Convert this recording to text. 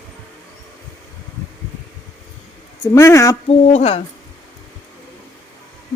สิมาหาปู่ค่ะ